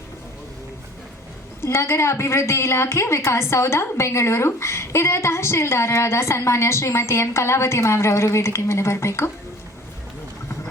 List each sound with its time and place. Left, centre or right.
1.6 s a woman's voice: left